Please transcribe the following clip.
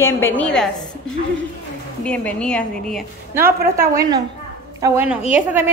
Bienvenidas. Bienvenidas, diría. No, pero está bueno. Está bueno. Y esta también.